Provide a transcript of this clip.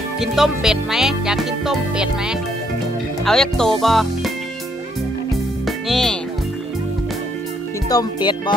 กินต้มเป็ดไหม อยากกินต้มเป็ดไหม เอาจักโตบ่ นี่ กินต้มเป็ดบ่